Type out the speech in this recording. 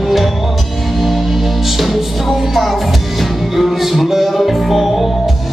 Love slips through my fingers, let it fall.